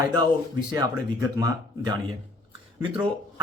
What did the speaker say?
ફાયદાઓ વિશે આપણે વિગતમાં જાણીએ. મિત્રો.